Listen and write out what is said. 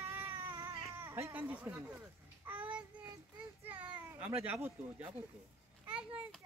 ভাই কাঁদছিস কেন? আমরা যাবো তো, যাবো তো।